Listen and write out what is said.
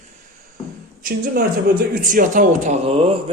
İkinci mərtəbədə 3 yataq otağı.